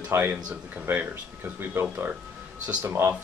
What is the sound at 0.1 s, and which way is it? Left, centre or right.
Speech, right.